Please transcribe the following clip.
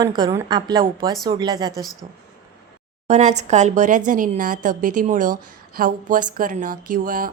करून आपला उपवास सोडला जात असतो. पण आजकाल बऱ्याच जणींना तब्येतीमुळं हा उपवास करणं किंवा.